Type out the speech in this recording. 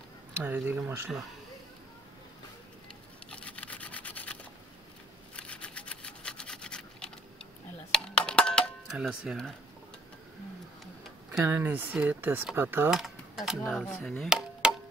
আর এদিকে মশলা, এলাচি, এখানে নিচে তেজপাতা, দালচিনি।